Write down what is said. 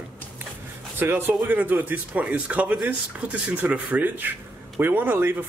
So guys, what we're going to do at this point is cover this, put this into the fridge. We want to leave it